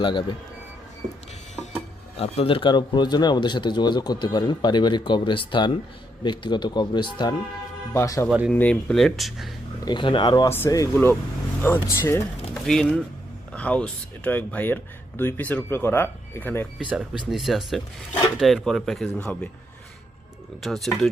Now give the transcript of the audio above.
লাগাবে। আপনাদের কারো প্রয়োজনে আমাদের সাথে যোগাযোগ করতে পারেন। পারিবারিক কবরস্থান, ব্যক্তিগত কবরস্থান, বাসা বাড়ির নেম প্লেট, এখানে আরও আছে। এগুলো হচ্ছে গ্রিন হাউস, এটা এক ভাইয়ের 2 পিসের উপরে করা, এখানে এক পিস আর এক পিস নিচে আছে। এটা এরপরে প্যাকেজিং হবে। এটা হচ্ছে দুই।